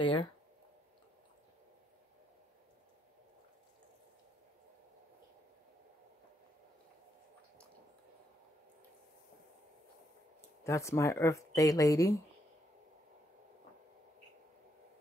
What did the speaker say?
There. That's my Earth Day lady.